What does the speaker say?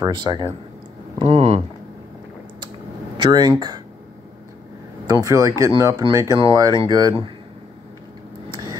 For a second. Drink. Don't feel like getting up and making the lighting good.